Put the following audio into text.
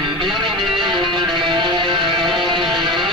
(no speech)